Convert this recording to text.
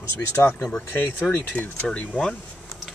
This will be stock number K3231.